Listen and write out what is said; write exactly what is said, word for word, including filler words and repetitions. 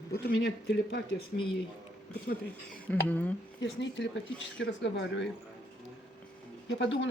Вот у меня телепатия с Мией. Посмотри, Угу. я с ней телепатически разговариваю. Я подумала,